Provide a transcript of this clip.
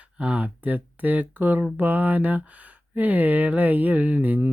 ആദ്യത്തെ കുർബാന വേളയിൽ.